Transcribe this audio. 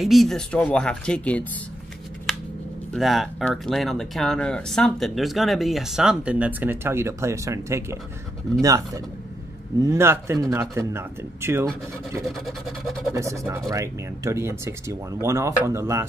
Maybe the store will have tickets that are laying on the counter or something. There's going to be something that's going to tell you to play a certain ticket. Nothing. Nothing, nothing, nothing. 2, dude, this is not right, man. 30 and 61. One off on the last.